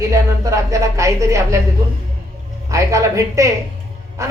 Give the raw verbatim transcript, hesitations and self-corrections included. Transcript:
गेल्यानंतर आपल्याला काहीतरी आपल्याला तिथून ऐकायला भेटते. आणि.